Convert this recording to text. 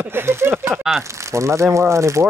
பொண்ணாதையும் போடா, நீ.